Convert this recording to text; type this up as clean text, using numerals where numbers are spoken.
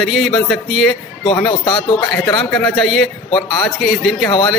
ही बन सकती है। तो हमें उस्तादों का एहतराम करना चाहिए और आज के इस दिन के हवाले।